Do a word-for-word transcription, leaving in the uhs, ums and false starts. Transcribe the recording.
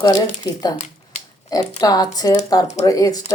ফিতা একটা আছে, তারপরে এক্সট্রা।